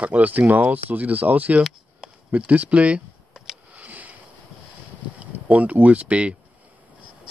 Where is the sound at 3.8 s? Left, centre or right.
Right.